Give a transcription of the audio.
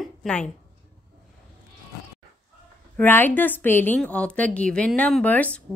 9. Write the spelling of the given numbers.